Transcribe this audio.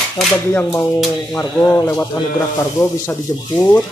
Nah, bagi yang mau ngargo lewat Anugerah Kargo bisa dijemput.